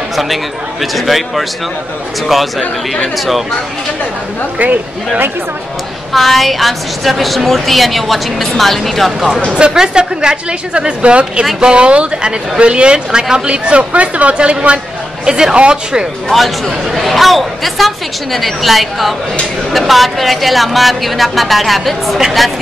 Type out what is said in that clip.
Something which is very personal. It's a cause I believe in, so. Great. Thank you so much. Hi, I'm Suchitra Krishnamoorthi and you're watching MissMalini.com. So first up, congratulations on this book. It's bold and it's brilliant and I can't believe. So first of all, tell everyone, is it all true? All true. Oh, there's some fiction in it, like the part where I tell Amma I've given up my bad habits. That's